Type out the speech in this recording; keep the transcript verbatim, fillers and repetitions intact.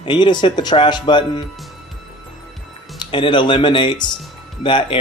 And you just hit the trash button and it eliminates that